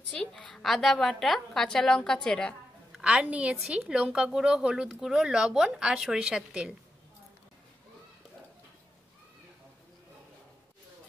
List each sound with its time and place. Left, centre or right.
0.1 s a woman's voice: centre
3.0 s a woman's voice: centre